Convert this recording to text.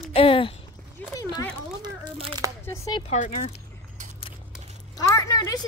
Did you say my Oliver or my lover? Just say partner. Partner, this